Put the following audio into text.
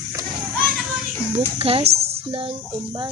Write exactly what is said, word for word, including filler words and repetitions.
Bukas ng umaga.